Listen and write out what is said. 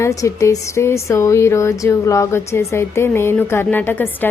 Chittisri. So ఈరోజు vlog వచ్చేసి అయితే నేను కర్ణాటక.